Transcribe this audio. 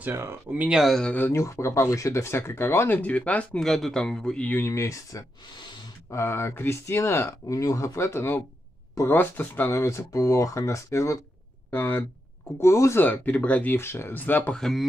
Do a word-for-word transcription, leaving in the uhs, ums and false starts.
У меня нюх пропал еще до всякой короны в девятнадцатом году, там в июне месяце. А Кристина, унюхав это, ну, просто становится плохо. Это вот э, кукуруза, перебродившая, с запахом.